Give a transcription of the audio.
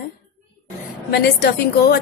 मैंने स्टफिंग को